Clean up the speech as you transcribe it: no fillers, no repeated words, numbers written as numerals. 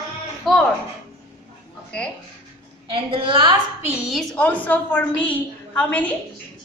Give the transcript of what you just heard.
Four. Okay. And the last piece also for me. How many?